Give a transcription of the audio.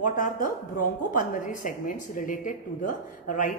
What are the bronchopulmonary segments related to the right